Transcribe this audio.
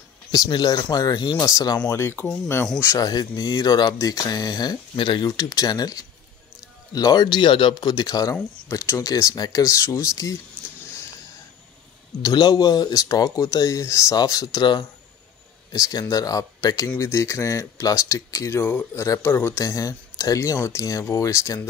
बिस्मिल्लाहिर्रहमानिर्रहीम, अस्सलाम वालेकुम। मैं हूं शाहिद मीर और आप देख रहे हैं मेरा यूट्यूब चैनल लॉर्ड जी। आज आपको दिखा रहा हूं बच्चों के स्नैकर्स शूज़ की। धुला हुआ स्टॉक होता है ये, साफ़ सुथरा। इसके अंदर आप पैकिंग भी देख रहे हैं, प्लास्टिक की जो रैपर होते हैं, थैलियाँ होती हैं, वो इसके अंदर।